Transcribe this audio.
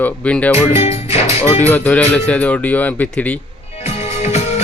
বিন্ডা audio ধরে লেছে, audio MP3।